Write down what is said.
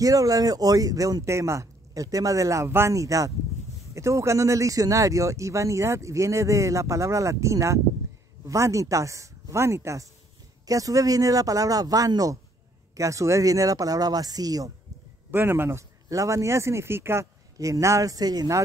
Quiero hablarles hoy de un tema, el tema de la vanidad. Estoy buscando en el diccionario y vanidad viene de la palabra latina vanitas, vanitas, que a su vez viene de la palabra vano, que a su vez viene de la palabra vacío. Bueno, hermanos, la vanidad significa llenarse, llenarse.